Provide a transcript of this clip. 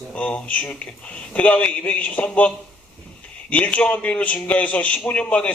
지울게요. 그 다음에 223번. 일정한 비율로 증가해서 15년 만에.